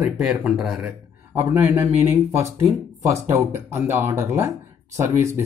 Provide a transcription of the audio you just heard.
Repair பண்ணுறாரு. அப்படின்னா என்ன meaning? First in first out அந்த ஆர்டரில் சர்வீஸ்.